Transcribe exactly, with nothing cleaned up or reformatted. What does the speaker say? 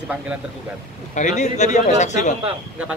Panggilan tergugat. Hari ini tadi apa saksi, Bang? Nggak.